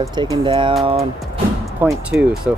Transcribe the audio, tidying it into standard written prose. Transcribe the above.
I've taken down 0.2 so